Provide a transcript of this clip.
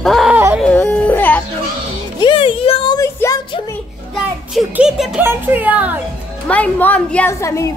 What happened? You always yell to me that to keep the pantry on. My mom yells at me.